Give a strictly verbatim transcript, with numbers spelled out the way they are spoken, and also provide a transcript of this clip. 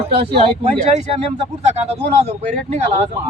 अशी ऐकून घ्या. पंचेचाळीस एम एमचा पुढचा कांदा दोन हजार रुपये रेट निघाला. आज.